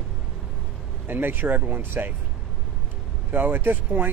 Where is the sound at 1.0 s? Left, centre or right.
Right.